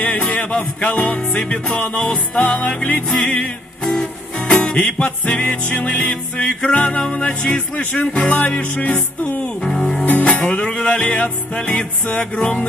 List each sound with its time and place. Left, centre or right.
0.0 s music: left
4.8 s music: left